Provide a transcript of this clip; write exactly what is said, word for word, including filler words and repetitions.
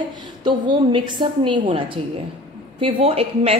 तो वो मिक्सअप नहीं होना चाहिए, फिर वो एक मेस।